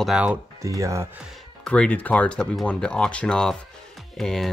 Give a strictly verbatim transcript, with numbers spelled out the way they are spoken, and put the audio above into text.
Out the uh, graded cards that we wanted to auction off, and